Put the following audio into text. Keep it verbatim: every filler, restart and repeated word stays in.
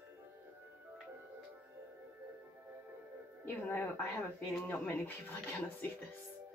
Even though I have a feeling not many people are gonna see this.